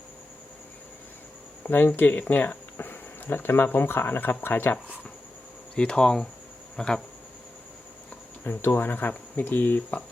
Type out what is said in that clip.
Lion Gate เนี่ย จะมาพร้อมขานะครับ ขาจับ สีทอง นะครับ หนึ่งตัวนะครับ วิธีปรับ